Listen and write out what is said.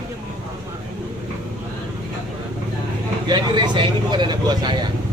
Jadi Reza ini bukan anak buah saya.